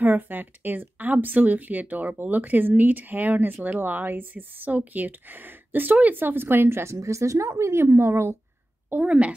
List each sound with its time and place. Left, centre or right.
0.0 s speech: right
9.0 s a woman's voice: right